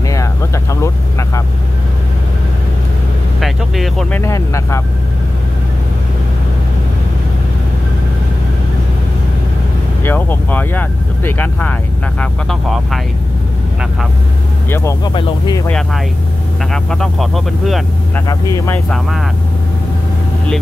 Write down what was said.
เนี่ยรถจากชำรุดนะครับ แต่โชคดีคนไม่แน่นนะครับ เดี๋ยวผมขออนุญาตยุติการถ่ายนะครับ ก็ต้องขออภัย นะครับ เดี๋ยวผมก็ไปลงที่พญาไทนะครับ ก็ต้องขอโทษเพื่อนๆนะครับ ที่ไม่สามารถ รี